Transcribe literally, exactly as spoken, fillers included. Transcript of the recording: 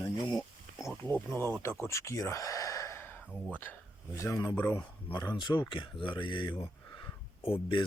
На ньому от лопнула отак от шкіра. От. Взяв, набрав марганцовки. Зараз я його.